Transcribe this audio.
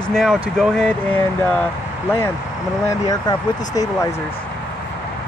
Now to go ahead and land. I'm going to land the aircraft with the stabilizers.